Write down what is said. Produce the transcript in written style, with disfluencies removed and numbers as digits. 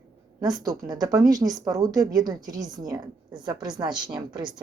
Наступне. Допоміжні споруди об'єднують різні за призначенням пристрої.